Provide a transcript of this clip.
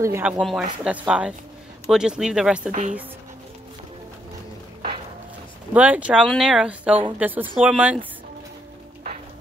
We have one more, so that's 5. We'll just leave the rest of these. But trial and error. So this was 4 months.